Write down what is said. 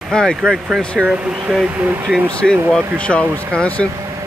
Hi, Greg Prince here at Boucher Buick GMC in Waukesha, Wisconsin.